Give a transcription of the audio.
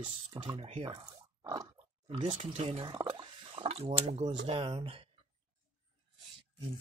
This container here. From this container, the water goes down.